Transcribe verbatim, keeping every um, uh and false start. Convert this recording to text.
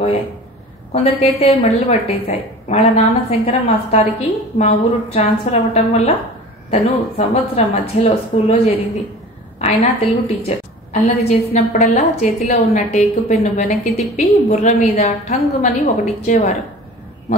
పోయాయి. కొందరికైతే మెడలు పట్టేశాయి. వాళ్ళ నాన్న శంకర మాస్టారికి మా ఊరు ట్రాన్స్ఫర్ అవ్వటం వల్ల తను సంవత్సరం మధ్యలో స్కూల్లో చేరింది. ఆయన తెలుగు టీచర్. అల్లరి చేసినప్పుడల్లా చేతిలో ఉన్న టేకు పెన్ను వెనక్కి తిప్పి బుర్ర మీద ఠంగుమని ఒకటిచ్చేవారు.